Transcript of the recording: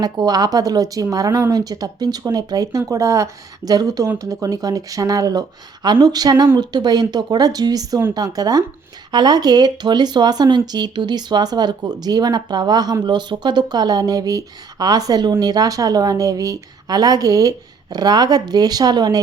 మనకు ఆపదలు వచ్చి మరణం నుంచి తప్పించుకునే ప్రయత్నం కూడా జరుగుతూ ఉంటుంది. కొన్ని కొన్ని క్షణాలలో అనుక్షణం మృత్యు భయంతో కూడా జీవిస్తూ ఉంటాం కదా. అలాగే తొలి శ్వాస నుంచి తుది శ్వాస వరకు జీవన ప్రవాహంలో సుఖ దుఃఖాలు అనేవి, ఆశలు నిరాశలు అనేవి, అలాగే రాగద్వేషాలు అనేవి.